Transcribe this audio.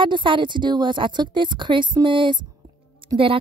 I decided to do was I took this Christmas that I